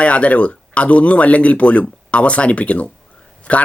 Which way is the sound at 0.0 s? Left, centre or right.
Left.